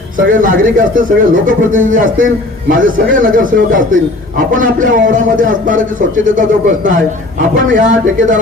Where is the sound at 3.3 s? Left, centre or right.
Right.